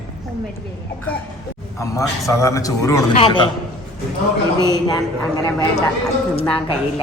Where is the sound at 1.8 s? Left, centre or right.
Centre.